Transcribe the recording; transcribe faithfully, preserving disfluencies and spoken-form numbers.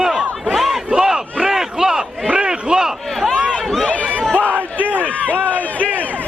Брехло! Брехло! Брехло! Бандит! Бандит!